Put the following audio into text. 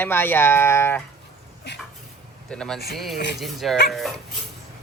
Hi, Maya! Ito naman si Ginger.